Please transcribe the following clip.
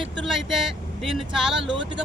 మిత్రులు అయితే దీన్ని చాలా లోతుగా.